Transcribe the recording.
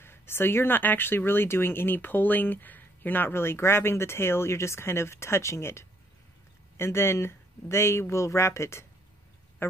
So you're not actually really doing any pulling, you're not really grabbing the tail, you're just kind of touching it. And then they will wrap it.